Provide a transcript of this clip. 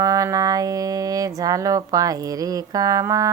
नाही झालो पायरी कामा.